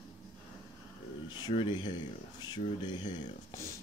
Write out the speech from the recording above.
Sure they have. Sure they have.